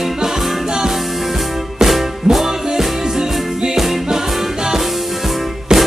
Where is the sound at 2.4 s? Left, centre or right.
Centre.